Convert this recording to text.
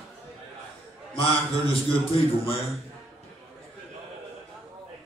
Mike, they're just good people, man.